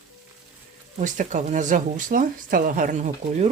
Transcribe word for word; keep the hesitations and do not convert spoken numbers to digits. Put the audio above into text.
Ось така вона загусла, стала гарного кольору.